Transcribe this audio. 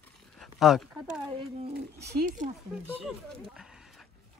ཁ་བཏགས་བཞི་ཟིན་སོང་།